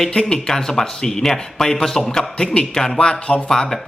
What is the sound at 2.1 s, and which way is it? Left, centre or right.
Speech, left.